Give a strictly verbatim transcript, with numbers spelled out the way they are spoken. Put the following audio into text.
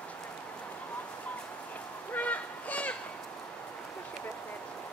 Push your best.